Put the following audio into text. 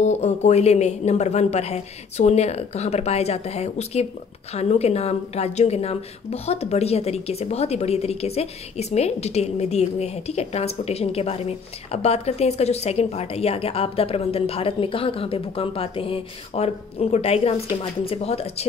कोयले में नंबर 1 पर है, सोने कहाँ पर पाया जाता है, उसके खानों के नाम, राज्यों के नाम बहुत बढ़िया तरीके से, बहुत ही बढ़िया तरीके से इसमें डिटेल में दिए हुए हैं, ठीक है, ट्रांसपोर्टेशन के बारे में। अब बात करते हैं इसका जो सेकंड पार्ट है, ये आ गया आपदा प्रबंधन, भारत में कहाँ कहाँ पे भूकंप आते हैं और उनको डायग्राम्स के माध्यम से बहुत अच्छे।